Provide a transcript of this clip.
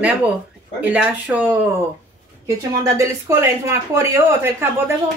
Né, amor? Ele achou que eu tinha mandado ele escolher entre uma cor e outra, ele acabou devolvendo.